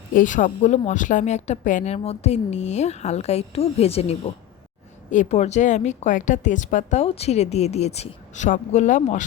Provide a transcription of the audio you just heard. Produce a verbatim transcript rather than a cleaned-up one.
এই সবগুলো মশলা আমি একটা প্যানের মধ্যে নিয়ে হালকা একটু ভেজে নিব। এ পর্যায়ে আমি কয়েকটা তেজপাতাও ছিঁড়ে দিয়ে দিয়েছি। সবগুলা মশলা।